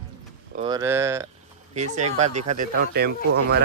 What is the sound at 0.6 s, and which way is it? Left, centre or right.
Speech, centre.